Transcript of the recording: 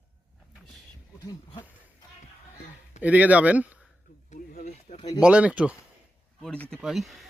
এদিকে যাবেন, বলেন একটু। পড়ে যেতে পারি।